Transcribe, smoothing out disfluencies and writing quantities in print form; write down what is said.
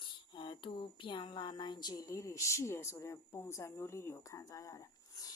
သူပြန်လာနိုင်ခြေလေးတွေရှိတယ်ဆိုတဲ့ပုံစံမျိုးလေးတွေကိုခံစားရတယ်။